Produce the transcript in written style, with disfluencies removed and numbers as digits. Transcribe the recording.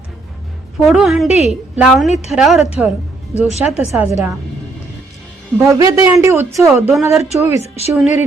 फोडू हंडी लावणी थरावर थर जोशात साजरा. भव्य दहीहंडी उत्सव 2024 शिवनेरी.